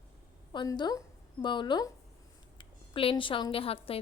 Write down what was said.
ಒಂದು bowl plane ಶಾವಿಗೆ ಹಾಕ್ತಾಯಿದ್ದೀನಿ.